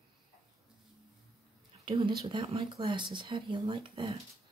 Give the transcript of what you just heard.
I'm doing this without my glasses. How do you like that?